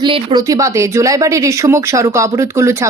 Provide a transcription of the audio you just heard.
প্রতিবাদে জোলাইবাড়ির ঋষ্যমুখ সড়ক অবরোধ করল।